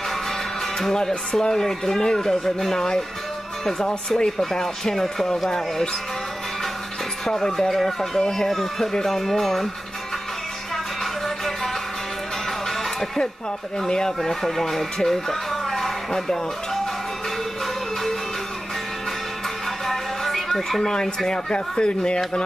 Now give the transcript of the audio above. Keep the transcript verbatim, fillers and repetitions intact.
And let it slowly denude over the night, 'cause I'll sleep about ten or twelve hours. So it's probably better if I go ahead and put it on warm. I could pop it in the oven if I wanted to, but I don't. Which reminds me, I've got food in the oven.